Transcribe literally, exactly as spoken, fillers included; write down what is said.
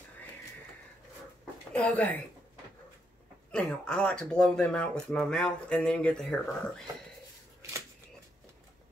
Okay. Now, I like to blow them out with my mouth and then get the hairdryer.